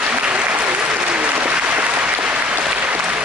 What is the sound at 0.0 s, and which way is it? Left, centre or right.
Applause, right.